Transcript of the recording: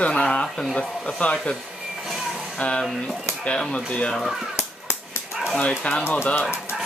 When that happens, I thought I could get him with the no, he can hold up.